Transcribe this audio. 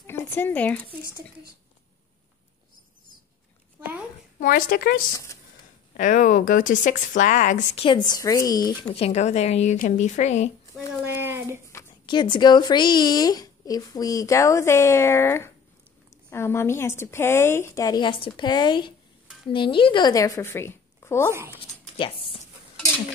What's in there? Stickers. Flag? More stickers? Oh, go to Six Flags. Kids free. We can go there and you can be free. Legoland. Kids go free if we go there. Mommy has to pay. Daddy has to pay. And then you go there for free. Cool? Yes.